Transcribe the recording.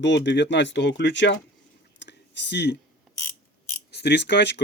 До 19-го ключа всі з тріскачкою.